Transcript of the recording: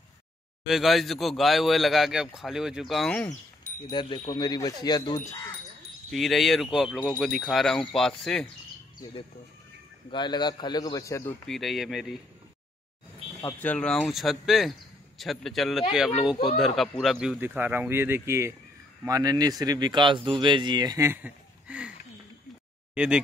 तो गाइस देखो गाय वाय लगा के अब खाली हो चुका हूँ। इधर देखो मेरी बछिया दूध पी रही है, रुको आप लोगों को दिखा रहा हूँ पास से। ये देखो गाय लगा खाली हो के बछिया दूध पी रही है मेरी। अब चल रहा हूँ छत पे, छत पे चल के आप लोगों को उधर का पूरा व्यू दिखा रहा हूँ। ये देखिए माननीय श्री विकास दुबे जी हैं। ये देखिए।